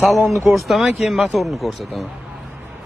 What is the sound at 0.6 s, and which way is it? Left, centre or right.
Speech, centre.